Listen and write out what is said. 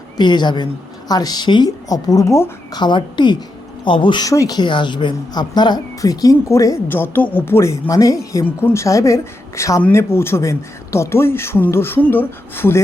পেয়ে যাবেন। আর সেই অপূর্ব খাবারটি অবশ্যই খেয়ে আসবেন। আপনারা ট্রেকিং করে যত উপরে মানে হেমকুন্ড সাহেবের সামনে পৌঁছবেন, ততই সুন্দর সুন্দর ফুলের।